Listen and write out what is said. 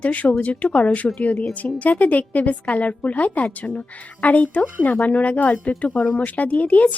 সবুজ একটু কড়াইশুঁটিও দিয়েছি, যাতে দেখতে বেশ কালারফুল হয় তার জন্য। আর এই তো নামানোর আগে অল্প একটু গরম মশলা দিয়ে দিয়েছি।